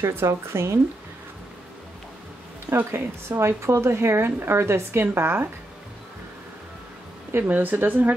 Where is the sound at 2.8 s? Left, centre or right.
Right.